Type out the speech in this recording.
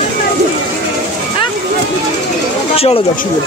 चलो जी, अच्छी।